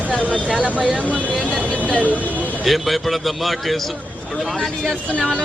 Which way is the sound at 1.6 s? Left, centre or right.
Right.